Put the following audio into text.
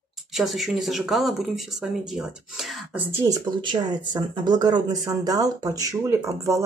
Сейчас еще не зажигала, будем все с вами делать. Здесь получается благородный сандал, пачули, обвала.